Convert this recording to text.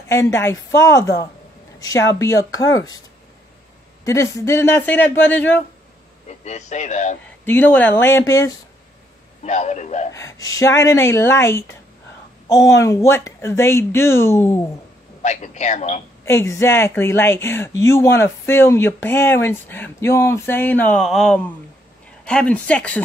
And thy father shall be accursed. Did it not say that, Brother Israel? It did say that. Do you know what a lamp is? No, what is that? Shining a light on what they do. Like a camera. Exactly. Like you want to film your parents, you know what I'm saying? Or having sex and